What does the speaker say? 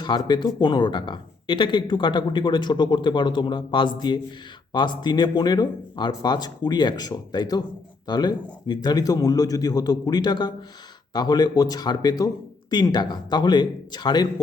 ছাড় পেত 15 টাকা। এটাকে একটু কাটাকুটি করে ছোট করতে পারো তোমরা 5 দিয়ে, 5 3-এ 15 আর 5 20 100, তাই তো? তাহলে নির্ধারিত মূল্য যদি হতো 20 টাকা, তাহলে ও ছাড় পেত 3 টাকা। তাহলে ছাড়ের